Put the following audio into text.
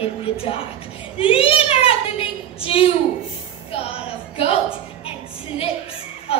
In the dark, liver of the Jew, God of goat and slips.